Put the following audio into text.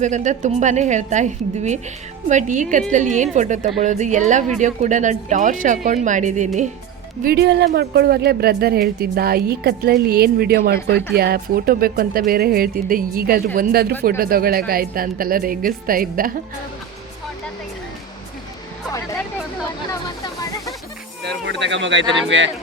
ಬೇಕಂತ ತುಂಬಾ ಹೇಳ್ತಾ ಇದ್ವಿ. ಬಟ್ ಈ ಕತ್ಲಲ್ಲಿ ಏನು ಫೋಟೋ ತೊಗೊಳ್ಳೋದು? ಎಲ್ಲ ವಿಡಿಯೋ ಕೂಡ ನಾನು ಟಾರ್ಚ್ ಹಾಕೊಂಡು ಮಾಡಿದ್ದೀನಿ. ವಿಡಿಯೋ ಎಲ್ಲ ಮಾಡ್ಕೊಳ್ಳುವಾಗಲೇ ಬ್ರದರ್ ಹೇಳ್ತಿದ್ದ, ಈ ಕತ್ಲಲ್ಲಿ ಏನು ವಿಡಿಯೋ ಮಾಡ್ಕೊಳ್ತೀಯಾ, ಫೋಟೋ ಬೇಕು ಅಂತ ಬೇರೆ ಹೇಳ್ತಿದ್ದೆ, ಈಗಾದ್ರೂ ಒಂದಾದರೂ ಫೋಟೋ ತೊಗೊಳಕ್ಕಾಯ್ತಾ ಅಂತೆಲ್ಲ ರೇಗಿಸ್ತಾ ಇದ್ದ. ಫೋಟೋ ತಗೊಂಬಾಯ್ತು ನಿಮ್ಗೆ.